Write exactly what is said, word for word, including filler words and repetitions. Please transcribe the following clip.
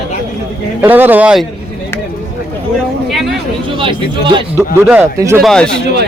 এটা কত ভাই? দু- দু- দুটা তিনশো বাইশ।